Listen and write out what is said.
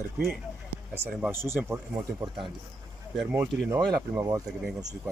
Qui essere in Valsusa è molto importante. Per molti di noi è la prima volta che vengono su di qua.